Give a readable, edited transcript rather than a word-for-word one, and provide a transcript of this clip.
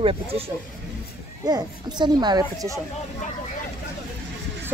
Reputation. Yeah, I'm selling my reputation.